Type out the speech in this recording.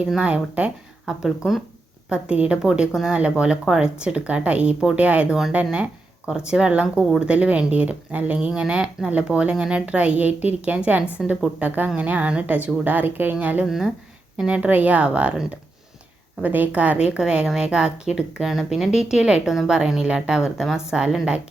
ഇരുന്നാവട്ടെ. അപ്പോഴേക്കും പത്തിരിയുടെ പൊടിയൊക്കെ ഒന്ന് നല്ലപോലെ കുഴച്ചെടുക്കാം കേട്ടോ. ഈ പൊടി ആയതുകൊണ്ട് തന്നെ കുറച്ച് വെള്ളം കൂടുതൽ വേണ്ടി വരും, അല്ലെങ്കിൽ ഇങ്ങനെ നല്ലപോലെ ഇങ്ങനെ ഡ്രൈ ആയിട്ടിരിക്കാൻ ചാൻസ് ഉണ്ട്. പുട്ടൊക്കെ അങ്ങനെയാണ് കേട്ടോ, ചൂടാറിക്കഴിഞ്ഞാലൊന്ന് ഇങ്ങനെ ഡ്രൈ ആവാറുണ്ട്. അപ്പോൾ ഇതേ കറിയൊക്കെ വേഗം വേഗം ആക്കി എടുക്കുകയാണ്. പിന്നെ ഡീറ്റെയിൽ ആയിട്ടൊന്നും പറയണില്ല കേട്ടോ, വെറുതെ മസാല ഉണ്ടാക്കി.